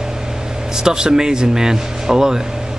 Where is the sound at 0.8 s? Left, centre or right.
Right.